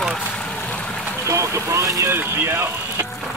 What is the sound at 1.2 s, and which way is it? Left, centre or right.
Speech, right.